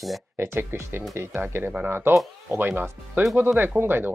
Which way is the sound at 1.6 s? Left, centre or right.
Right.